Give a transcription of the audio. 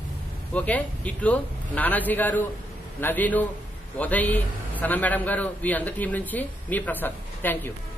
Okay, ఇట్లు నానాజీ గారు, Naveen, Uday, Sana madam గారు, మీ అందరి టీం నుంచి మీ ప్రసాద్. Thank you.